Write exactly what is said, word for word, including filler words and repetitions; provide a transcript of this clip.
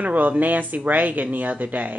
Funeral of Nancy Reagan the other day.